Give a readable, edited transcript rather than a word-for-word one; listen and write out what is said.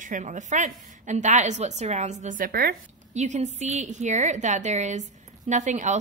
Trim on the front, and that is what surrounds the zipper. You can see here that there is nothing else.